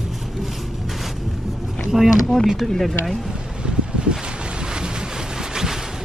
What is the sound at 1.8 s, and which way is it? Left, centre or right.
Speech, centre.